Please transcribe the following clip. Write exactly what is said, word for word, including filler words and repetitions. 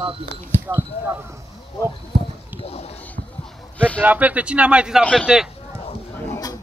Verde, la verde, cine a mai zis la verde?